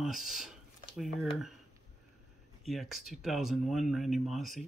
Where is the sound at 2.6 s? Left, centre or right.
Centre.